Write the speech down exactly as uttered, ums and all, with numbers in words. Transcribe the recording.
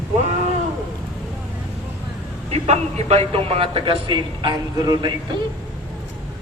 Wow! Ibang-iba itong mga taga Saint Andrew na ito.